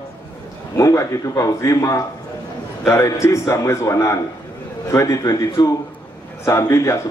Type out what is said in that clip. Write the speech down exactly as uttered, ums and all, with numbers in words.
Mungu akitupa uzima, tarehe tisa mwezi wa nane elfu mbili ishirini na mbili saa mbili asubuhi.